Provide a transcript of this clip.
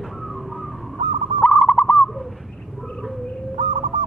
(no speech)